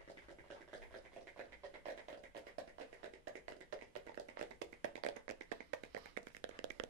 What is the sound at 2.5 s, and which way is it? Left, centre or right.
Tap, right.